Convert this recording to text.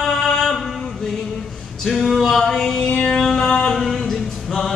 Rambling to Ireland in flight.